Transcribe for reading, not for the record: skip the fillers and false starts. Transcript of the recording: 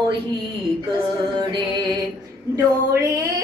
कडे डोळे.